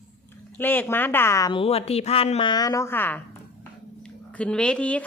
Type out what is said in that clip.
เลขมาดามงวดที่ผ่านมาเนาะค่ะ ขึ้นเวที